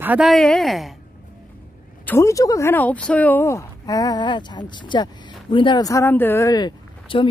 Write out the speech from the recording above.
바다에 종이 조각 하나 없어요. 아, 참 진짜 우리나라 사람들 좀.